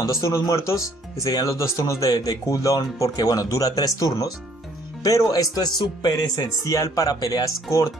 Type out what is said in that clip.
Dos turnos muertos, que serían los dos turnos de cooldown, porque bueno, dura 3 turnos. Pero esto es súper esencial para peleas cortas.